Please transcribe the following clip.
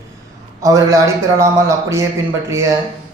அவர்களை அடிபிறழாமல் அப்படியே பின்பற்றிய.